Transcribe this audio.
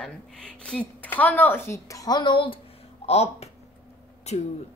He tunneled up to